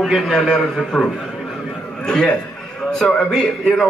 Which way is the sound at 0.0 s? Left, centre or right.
Centre.